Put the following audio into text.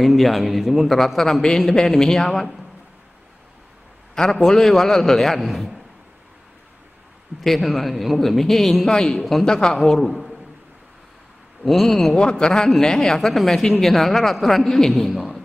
ඉන්දියාවේ මිනිස්සු මුන්ට රත්තරන් පේන්න බෑනේ මෙහි ආවත්. අර පොළොවේ වලල්ල යන්නේ. තේරෙනවද? මොකද මෙහි ඉන්නවා හොඳ හොරු. උන් මොකක් කරන්නේ නැහැ. යසට මැෂින් ගෙනල්ලා රත්තරන් ටික ගෙනියනවා.